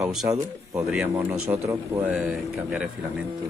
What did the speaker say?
Usado, podríamos nosotros pues cambiar el filamento.